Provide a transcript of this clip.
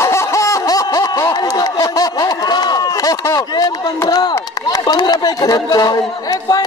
Game 15 पे खत्म करो।